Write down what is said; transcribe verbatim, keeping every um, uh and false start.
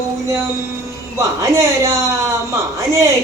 വാനരാ മാന.